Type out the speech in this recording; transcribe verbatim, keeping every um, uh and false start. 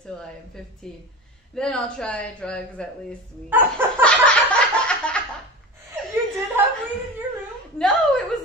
Till I am fifteen. Then I'll try drugs, at least weed. You did have weed in your room? No, it was.